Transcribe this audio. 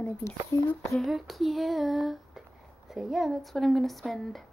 Gonna be super cute. So yeah, that's what I'm gonna spend.